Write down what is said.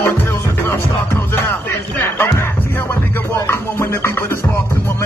On till the club start closing out. Okay, see how a nigga walk to him when the beat put a spark to him.